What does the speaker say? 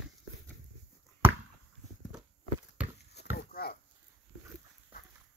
Oh crap.